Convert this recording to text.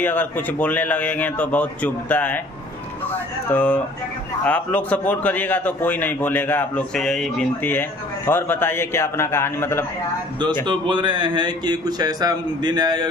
अगर कुछ बोलने लगेंगे तो बहुत चुभता है। तो आप लोग सपोर्ट करिएगा तो कोई नहीं बोलेगा, आप लोग से यही विनती है। और बताइए क्या अपना कहानी, मतलब दोस्तों बोल रहे हैं कि कुछ ऐसा दिन आएगा।